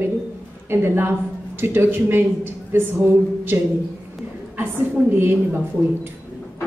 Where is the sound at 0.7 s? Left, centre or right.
Right.